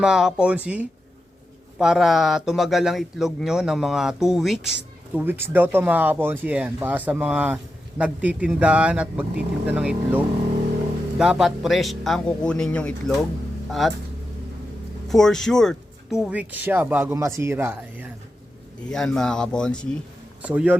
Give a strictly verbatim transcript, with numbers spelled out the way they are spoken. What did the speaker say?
Mga kaponsi, para tumagal ang itlog nyo ng mga two weeks. two weeks daw to mga kaponsi. Ayan, para sa mga nagtitindahan at magtitinda ng itlog. Dapat fresh ang kukunin yung itlog at for sure two weeks siya bago masira. Ayan. Ayan mga kaponsi. So yun.